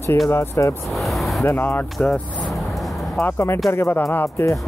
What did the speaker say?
6000 steps, then 8, 10। आप comment करके बताना आपके।